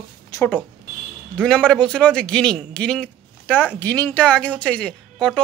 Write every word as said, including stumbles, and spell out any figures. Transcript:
ছোট। দুই নম্বরে বলছিল যে গিনিং, গিনিংটা গিনিংটা আগে হচ্ছে এই যে কটন।